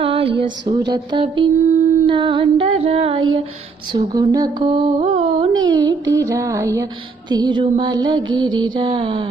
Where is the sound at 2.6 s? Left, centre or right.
Right.